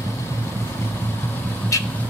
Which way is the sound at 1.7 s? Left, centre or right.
Left.